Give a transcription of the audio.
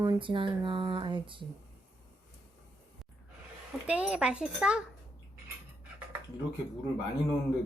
진아 누나 알지? 어때? 맛있어? 이렇게 물을 많이 넣는데.